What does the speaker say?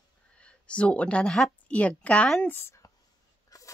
So, und dann habt ihr ganz